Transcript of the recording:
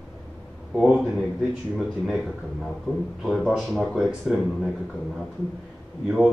Ovde negde ću imati nekakav napon, to je baš onako ekstremno nekakav napon, i ovde.